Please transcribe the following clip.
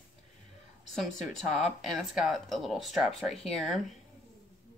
Swimsuit top, and it's got the little straps right here.